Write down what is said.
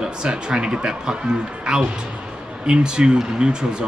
Upset trying to get that puck moved out into the neutral zone.